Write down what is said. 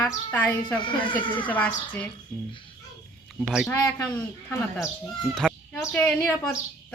তাই সব খোঁজ করছে, সব আসছে। ভাই? ভাই এখন থানাতে আছে। ওকে নিরাপদ।